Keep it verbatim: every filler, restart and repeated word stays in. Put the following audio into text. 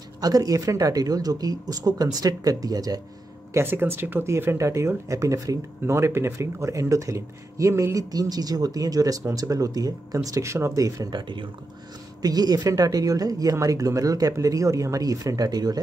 अगर efferent arteriole जो कि उसको कंस्ट्रिक्ट कर दिया जाए, कैसे कंस्ट्रिक्ट होती है efferent arteriole? Epinephrine, nor epinephrine और एंडोथेलिन, ये मेनली तीन चीज़ें होती हैं जो रिस्पॉन्सिबल होती है constriction of the efferent arteriole को। तो ये एफरेंट आर्टेरियोल है, ये हमारी ग्लोमेरुलर कैपिलरी है और ये हमारी एफरेंट आर्टेरियोल है।